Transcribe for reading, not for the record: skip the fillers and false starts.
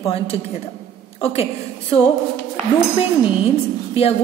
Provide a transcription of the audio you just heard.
Point together. Okay, so looping means we are